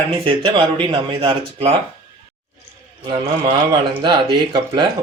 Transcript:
தண்ணி சேர்த்து மறுபடியும் நம்ம இதை அரைச்சிக்கலாம். நம்ம மாவு அளந்த அதே கப்பில்